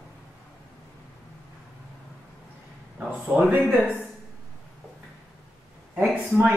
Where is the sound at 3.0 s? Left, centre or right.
Centre.